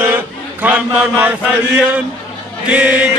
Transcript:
Kann man mal verlieren. Gegen